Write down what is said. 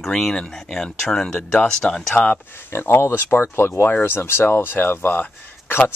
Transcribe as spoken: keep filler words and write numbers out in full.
Green and, and turning to dust on top, and all the spark plug wires themselves have uh, cuts.